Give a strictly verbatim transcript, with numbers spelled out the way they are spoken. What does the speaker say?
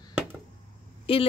Y le